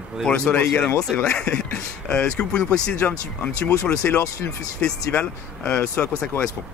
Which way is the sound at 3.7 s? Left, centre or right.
Left.